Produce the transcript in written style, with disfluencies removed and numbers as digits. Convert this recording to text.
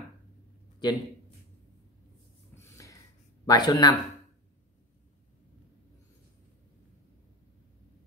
9. Bài số 5.